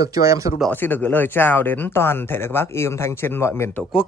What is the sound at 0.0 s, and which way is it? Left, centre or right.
Speech, centre.